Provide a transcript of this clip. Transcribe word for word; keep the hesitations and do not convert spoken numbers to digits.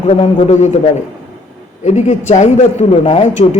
সংক্রমণ ঘটে যেতে পারে। এদিকে চাহিদার তুলনায় চটি।